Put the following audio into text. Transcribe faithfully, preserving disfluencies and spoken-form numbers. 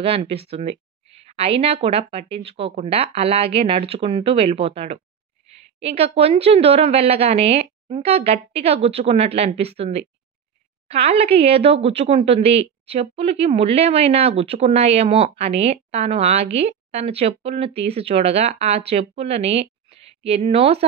అనిపిస్తుంది. అయినా కూడా పట్టించుకోకుండా అలాగే నడుచుకుంటూ వెళ్ళిపోతాడు. ఇంకా కొంచెం దూరం వెళ్ళగానే ఇంకా గట్టిగా గుచ్చుకున్నట్లు అనిపిస్తుంది. కాళ్ళకి ఏదో గుచ్చుకుంటుంది, చెప్పులకి ముళ్ళేమైనా గుచ్చుకున్నాయేమో అని తాను ఆగి తన చెప్పులను తీసి చూడగా ఆ చెప్పులని ఎన్నోసార్లు.